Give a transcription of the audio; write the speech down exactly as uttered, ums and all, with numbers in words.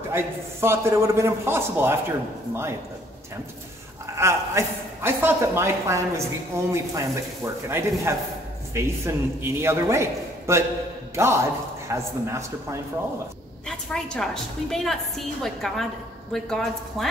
I thought that it would have been impossible after my attempt. I, I, I thought that my plan was the only plan that could work, and I didn't have faith in any other way. But God has the master plan for all of us. That's right, Josh. We may not see what God, what God's plan.